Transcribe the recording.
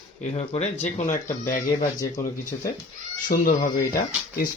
এইভাবে করে যে কোনো একটা ব্যাগে বা যে কোনো কিছুতে সুন্দরভাবে এটা ইউজ।